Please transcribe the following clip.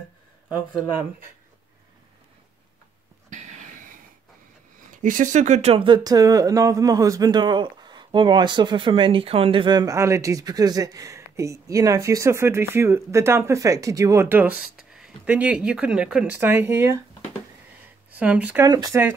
Of the lamp. It's just a good job that neither my husband or I suffer from any kind of allergies, because you know, if you suffered, if the damp affected you or dust, then you couldn't stay here. So I'm just going upstairs.